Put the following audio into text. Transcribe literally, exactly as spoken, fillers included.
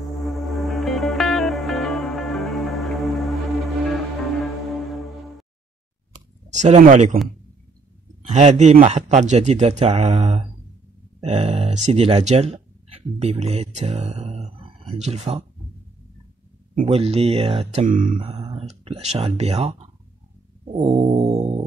السلام عليكم. هذه محطة جديدة تاع سيدي العجال بولاية الجلفة، واللي تم الأشغال بها. و.